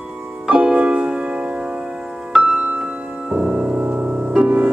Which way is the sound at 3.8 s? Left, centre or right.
Right.